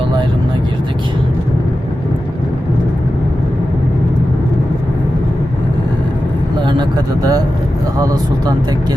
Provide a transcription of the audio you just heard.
Yol ayrımına girdik. Larnaka'da da Hala Sultan Tekke.